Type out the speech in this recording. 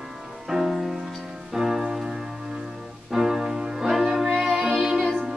When the rain is